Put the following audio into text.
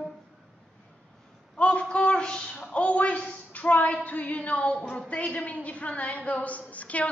Of course, always try to, you know, rotate them in different angles, scale.